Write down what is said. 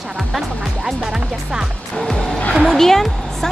Persyaratan pengadaan barang jasa. Kemudian, sang